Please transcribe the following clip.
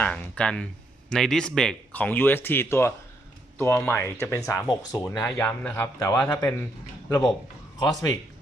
ต่างกันในดิสเบรกของ UST ตัวใหม่จะเป็น 360 นะฮะย้ำนะครับ แต่ว่าถ้าเป็นระบบ Cosmic